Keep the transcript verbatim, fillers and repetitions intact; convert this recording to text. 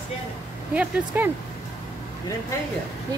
Scan it. You have to scan. You didn't pay yet. He